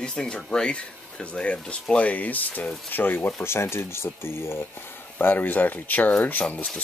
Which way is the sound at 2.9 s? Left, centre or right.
Left.